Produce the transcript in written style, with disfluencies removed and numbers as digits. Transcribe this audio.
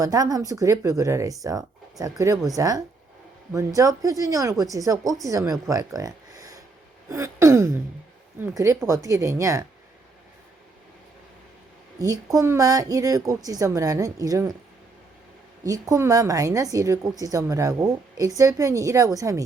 다음 함수 그래프를 그려라 했어. 자, 그려보자. 먼저 표준형을 고쳐서 꼭지점을 구할 거야. 그래프가 어떻게 되냐? 2,1을 꼭지점을 하는 이름 2, 마이너스 1을 꼭지점을 하고 x절편이 1하고 3이.